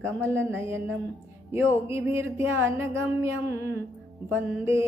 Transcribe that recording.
કમલનયનમ યોગિભિર્ધ્યાનગમ્યમ વંદે.